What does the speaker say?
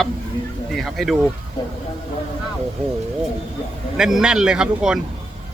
นี่ครับให้ดู โอ้โห แน่น ๆ เลยครับทุกคน